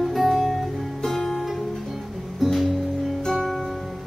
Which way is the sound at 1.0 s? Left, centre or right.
Centre.